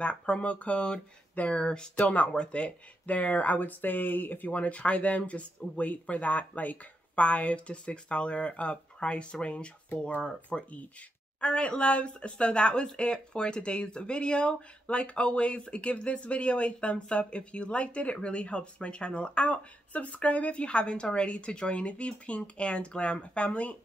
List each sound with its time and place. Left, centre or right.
0.0 s speech: left
2.0 s speech: left
2.2 s speech: centre